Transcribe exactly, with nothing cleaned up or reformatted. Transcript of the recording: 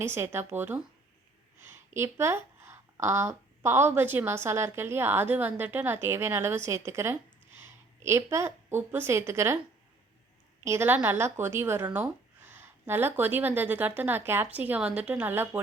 சேர்த்தா போதும். இப்போ பாவு பஜ்ஜி மசாலா இருக்கு இல்லையா, அது வந்துட்டு நான் தேவையான அளவு சேர்த்துக்கிறேன். இப்போ உப்பு சேர்த்துக்கிறேன். இதெல்லாம் நல்லா கொதி வரணும். நல்லா கொதி வந்ததுக்கு அடுத்து நான் கேப்சிகம் வந்துட்டு நல்லா பொடி.